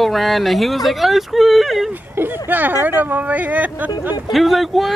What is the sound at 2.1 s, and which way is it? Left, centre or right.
Speech, right.